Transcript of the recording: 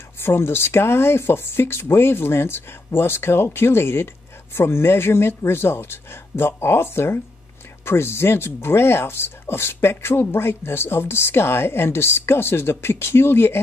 from the sky for fixed wavelengths was calculated from measurement results. The author presents graphs of spectral brightness of the sky and discusses the peculiar.